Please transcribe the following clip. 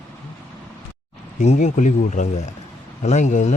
இங்கேயும் குளிக்க விட்றாங்க. ஆனால் இங்கே என்ன